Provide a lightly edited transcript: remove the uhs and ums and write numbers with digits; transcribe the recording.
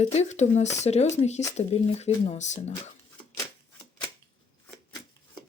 Для тих, хто в нас в серйозних і стабільних відносинах.